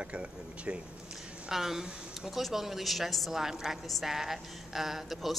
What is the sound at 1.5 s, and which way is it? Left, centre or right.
A woman's voice, centre.